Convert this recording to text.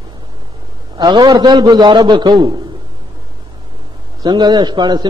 هغه ورته ویل ګزاره به کوو. څنګه دی؟ 16.